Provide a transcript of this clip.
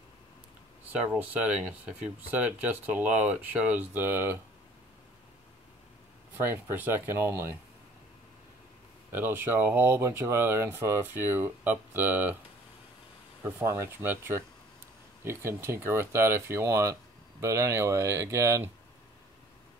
Several settings. If you set it just to low, it shows the frames per second only. It'll show a whole bunch of other info if you up the performance metric. You can tinker with that if you want. But anyway, again,